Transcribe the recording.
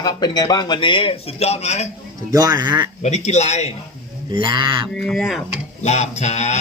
ครับเป็นไงบ้างวันนี้สุดยอดไหม สุดยอดนะฮะ วันนี้กินอะไร ลาบครับ ลาบครับ